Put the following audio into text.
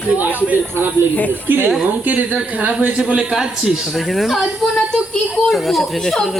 রাশিদের খারাপ লেগেছে। কি রে, অঙ্কের রেজাল্ট খারাপ হয়েছে বলে কাঁদছিস? কাঁদবো না তো কি করবো? সব।